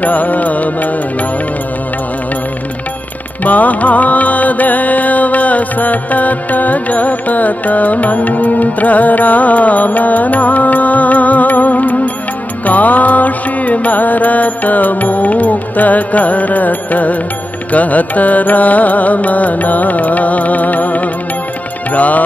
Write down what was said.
राम नाम। महादेव सतत जपत मंत्र राम नाम। काशी मरत मुक्त करत कहत राम नाम।